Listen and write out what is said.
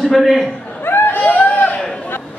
ಬರ್ರಿ.